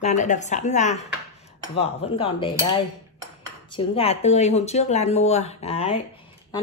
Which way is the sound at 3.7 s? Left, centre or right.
Centre.